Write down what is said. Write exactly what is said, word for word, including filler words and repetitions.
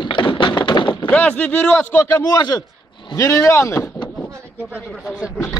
Каждый берет сколько может деревянных.